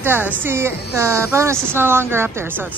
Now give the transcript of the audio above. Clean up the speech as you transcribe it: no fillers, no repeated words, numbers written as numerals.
It does. See, the bonus is no longer up there, so it's